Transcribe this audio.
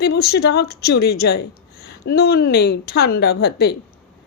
বসে রাগ চড়ে যায়, নুন নেই ঠান্ডা ভাতে।